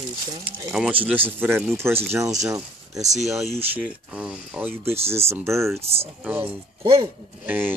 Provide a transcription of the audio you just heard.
I want you to listen for that new Percy Jones jump. That CRU shit. All you bitches is some birds. And.